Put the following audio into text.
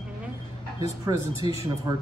His presentation of heart